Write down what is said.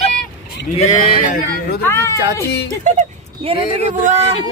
ये रुद्र की चाची, ये रुद्र की बुआ।